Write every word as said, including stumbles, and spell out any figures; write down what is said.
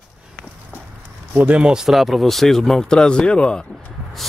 Poder mostrar para vocês o banco traseiro, ó.